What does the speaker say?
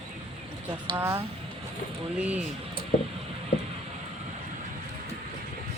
At saka olive.